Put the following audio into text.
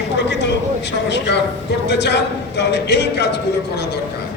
প্রকৃত সংস্কার করতে চান তাহলে এই কাজগুলো করা দরকার।